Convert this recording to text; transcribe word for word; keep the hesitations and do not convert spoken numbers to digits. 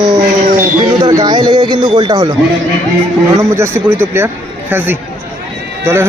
বিনুদার গায়ে লেগে কিন্তু গোলটা হলো। ন নম্বর জার্সি পরিহিত প্লেয়ার ফ্যাজি দলের।